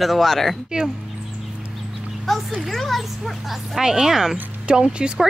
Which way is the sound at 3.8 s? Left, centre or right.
Centre.